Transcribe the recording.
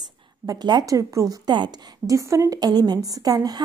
But later proved that different elements can